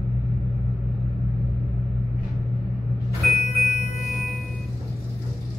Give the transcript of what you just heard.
(no speech)